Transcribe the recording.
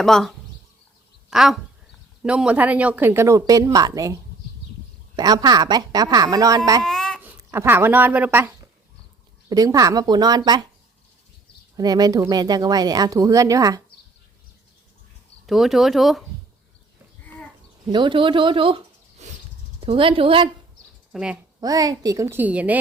บ่ เอ้า นมบ่ทันได้ยกขึ้นกระโดดเป็นบาดนี่ ไปเอาผ้าไป ไปเอาผ้ามานอนไป เอาผ้ามานอนไปลูกไป ไปดึงผ้ามาปูนอนไป แม่แม่นถูแม่เจ้าก็ไว้นี่ เอาถูเฮือนอยู่ค่ะ ถู ถู ถู ถู ถู ถู ถู ถูเฮือน ถูเฮือน แน่ เฮ้ย ตีก้นขี้อย่างนี้